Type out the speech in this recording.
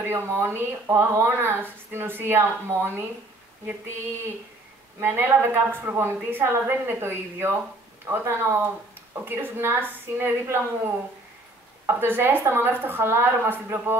Μόνη, ο αγώνας στην ουσία μόνη, γιατί με ανέλαβε κάποιος προπονητής, αλλά δεν είναι το ίδιο. Όταν ο κύριος Γνάσης είναι δίπλα μου από το ζέσταμα μέχρι το χαλάρωμα στην προπόνηση.